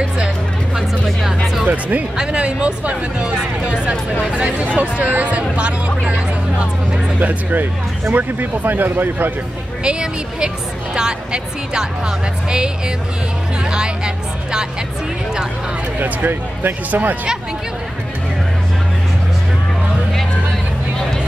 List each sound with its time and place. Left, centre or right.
1.0 s music: centre
1.7 s speech: right
7.2 s speech: right
9.8 s speech: centre
16.0 s speech: right